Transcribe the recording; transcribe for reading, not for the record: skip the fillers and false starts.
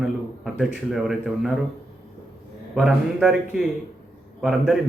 అధ్యక్షులు ఎవరైతే ఉన్నారో వారందరి.